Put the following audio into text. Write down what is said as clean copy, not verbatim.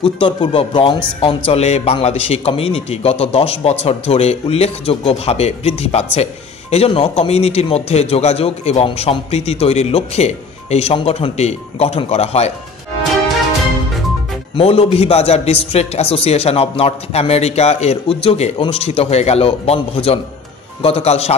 উত্তর পূর্ব ব্রঙ্কস অঞ্চলে বাংলাদেশি কমিউনিটি গত 10 বছর ধরে উল্লেখযোগ্যভাবে বৃদ্ধি পাচ্ছে। এজন্য কমিউনিটির মধ্যে যোগাযোগ এবং সম্প্রীতি তৈরির লক্ষ্যে এই সংগঠনটি গঠন করা হয়। Moulvibazar District Association of North America এর উদ্যোগে অনুষ্ঠিত হয়ে গেল বনভোজন। গতকাল 7।